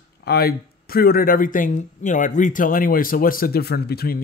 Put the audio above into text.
I pre-ordered everything, you know, at retail anyway, so what's the difference between